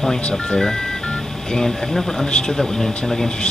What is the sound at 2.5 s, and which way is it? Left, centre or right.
Speech, centre.